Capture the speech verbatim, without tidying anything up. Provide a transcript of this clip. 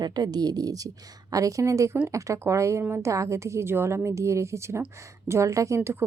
দিয়ে দিয়েছি। আর এখানে দেখুন একটা কড়াইয়ের মধ্যে আগে থেকে জল আমি দিয়ে রেখেছিলাম। জলটা কিন্তু খুব।